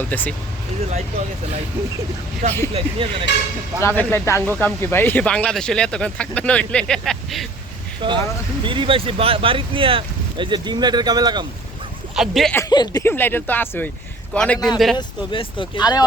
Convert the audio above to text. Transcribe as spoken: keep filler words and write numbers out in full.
বলতেছি। এই যে লাইট পাওয়া গেছে, light, traffic light নিয়ে যান একটা। ট্রাফিক লাইট আঙ্গো কাম কি ভাই, বাংলাদেশ হলে এতক্ষণ থাকতো না হইলে। ফিরি পাইছি বা- বাড়িত নিয়ে এই যে ডিম লাইটের কামে লাগাম। আর ডিম লাইটের তো আছে ওই অনেক দিন ধরে। ব্যস্ত ব্যস্ত। আরে।